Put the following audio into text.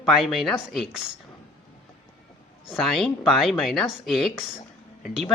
Pi minus x, sine pi minus x.